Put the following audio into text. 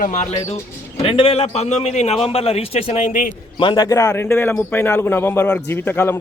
మారలేదు. 2019 నవంబర్లో రిజిస్ట్రేషన్ అయింది. మన దగ్గర 2034 నవంబర్ వరకు జీవితకాలం.